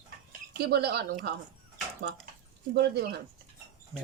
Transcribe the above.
กินบนเลยอ่อนของเขา บ่กินบนเลยดีบ่ค่ะ